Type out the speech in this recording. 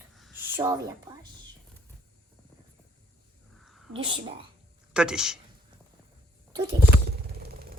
Şov yapar. Düşme. Totiş. Tutiş.